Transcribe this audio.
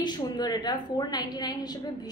সুন্দর এটা, 499 হিসেবে।